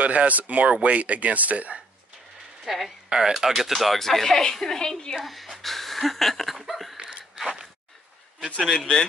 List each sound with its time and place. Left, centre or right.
0.0 s speech: right
2.6 s speech: centre
3.1 s speech: centre
5.1 s a woman's voice: centre
6.5 s laughter: centre
7.3 s a sound: centre
8.7 s speech: centre